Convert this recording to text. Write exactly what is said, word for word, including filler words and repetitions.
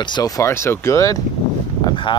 But so far, so good. I'm happy.